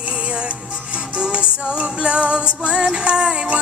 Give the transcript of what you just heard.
Earth. The whistle blows one high, one.